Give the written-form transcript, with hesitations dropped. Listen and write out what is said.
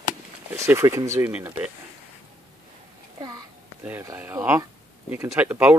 Let's see if we can zoom in a bit. There. There they are. You can take the bowl.